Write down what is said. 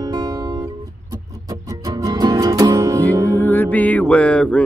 You'd be wearing.